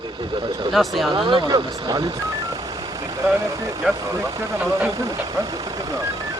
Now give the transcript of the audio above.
Nasıl yani, anlamadım mesela. Bir tanesi ya içeriden alan oldu mu? Ben götüreceğiz abi.